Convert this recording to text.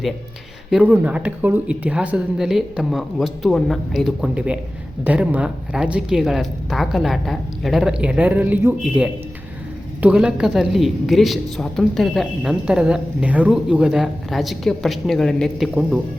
ಎರಡೂ ನಾಟಕಗಳು ಇತಿಹಾಸದಿಂದಲೇ ತಮ್ಮ ವಸ್ತುವನ್ನು ಆಯ್ದುಕೊಂಡಿವೆ. ಧರ್ಮ, ರಾಜಕೀಯಗಳ ತಾಕಲಾಟ ಎರಡರಲ್ಲಿಯೂ ಇದೆ. ತುಘಲಕದಲ್ಲಿ ಗಿರೀಶ್ ಸ್ವಾತಂತ್ರ್ಯದ ನಂತರದ ನೆಹರೂ ಯುಗದ ರಾಜಕೀಯ ಪ್ರಶ್ನೆಗಳನ್ನೆತ್ತಿಕೊಂಡು.